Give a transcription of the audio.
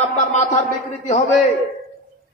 আপনার মাথার বিকৃতি হবে।